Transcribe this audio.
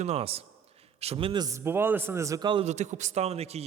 Нас, щоб ми не збувалися, не звикали до тих обставин, які є.